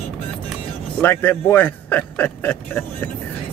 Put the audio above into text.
Like that boy.